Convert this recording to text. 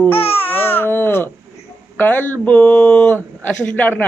Oh, kalbo. Asa si Darna?